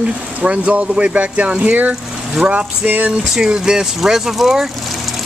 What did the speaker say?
Runs all the way back down here, drops into this reservoir.